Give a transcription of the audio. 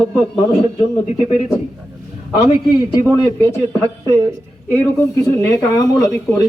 মানুষের জন্য দিতে পেরেছি? আমি কি জীবনে বেঁচে থাকতে এইরকম কিছু নেক আমল আমি করে?